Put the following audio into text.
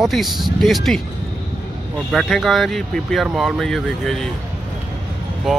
बहुत ही टेस्टी। और बैठे कहाँ हैं जी? PPR mall में। ये देखिए जी।